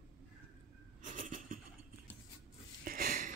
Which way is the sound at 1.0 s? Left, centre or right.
Right.